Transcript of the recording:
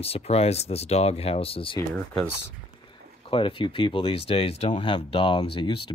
I'm surprised this dog house is here, because quite a few people these days don't have dogs. It used to